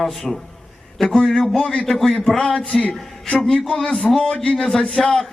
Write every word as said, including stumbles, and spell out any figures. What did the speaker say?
Часу, такої любові, такої праці, щоб ніколи злодій не засяг.